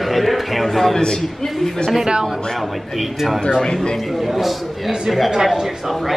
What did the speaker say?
Head pounded into the And they don't. ground like 8 times. Throw anything. You just, yeah, You protect yourself, right?